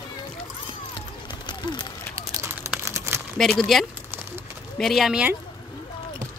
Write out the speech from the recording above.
Very good yan? Very yummy yan?